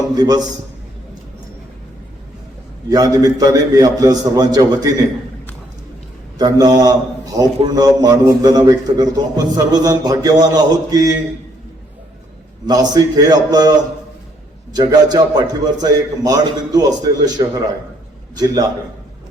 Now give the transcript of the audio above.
दिवस या निमित्ताने मी आपल्या सर्वांच्या वतीने त्यांना भावपूर्ण मानवंदना व्यक्त करतो. आपण सर्वजण भाग्यवान आहोत की नाशिक हे आपलं जगाच्या पाठीवरचा एक मानबिंदू असलेलं शहर आहे, जिल्हा आहे.